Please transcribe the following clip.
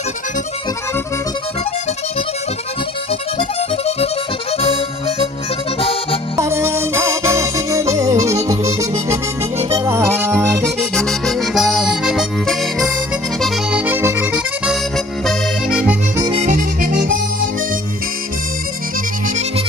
(no speech)